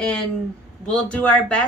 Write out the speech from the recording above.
And we'll do our best.